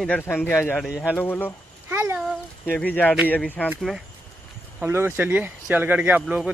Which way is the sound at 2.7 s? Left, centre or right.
Centre.